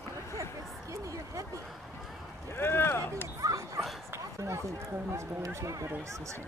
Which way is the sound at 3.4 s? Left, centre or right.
Right.